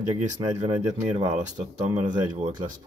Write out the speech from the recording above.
1,41-et miért választottam, mert az 1 volt lesz.